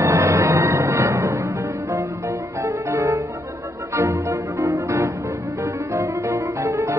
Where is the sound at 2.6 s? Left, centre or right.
Right.